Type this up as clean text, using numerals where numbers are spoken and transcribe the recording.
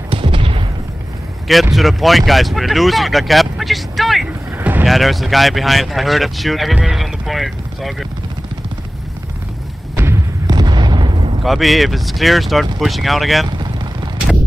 Get to the point, guys. We're losing the cap. I just died. Yeah, there's a guy behind. I heard him shoot. Everybody's on the point. It's all good. Copy. If it's clear, start pushing out again.